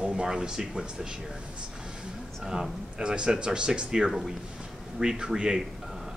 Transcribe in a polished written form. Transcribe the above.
Marley sequence this year. And it's, as I said, it's our sixth year, but we recreate